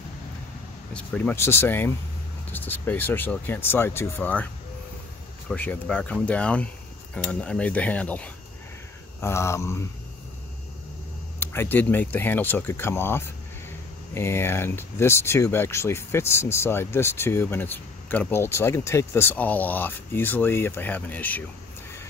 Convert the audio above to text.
It's pretty much the same, just a spacer so it can't slide too far. Of course, you have the bar coming down, and then I made the handle. I did make the handle so it could come off, and this tube actually fits inside this tube, and it's got a bolt, so I can take this all off easily if I have an issue.